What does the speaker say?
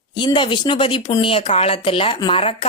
இந்த விஷ்ணுபதி புண்ணிய காலத்துல மறக்க